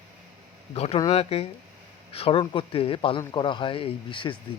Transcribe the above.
ঘটনাকে স্মরণ করতে পালন করা হয় এই বিশেষ দিন।